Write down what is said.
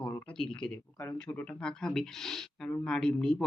বড়োটা দিদিকে দেবো, কারণ ছোটোটা মা খাবে, কারণ মার এমনিই।